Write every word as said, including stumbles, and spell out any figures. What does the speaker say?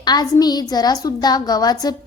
आज मी जरासुद्धा गव्हाचं.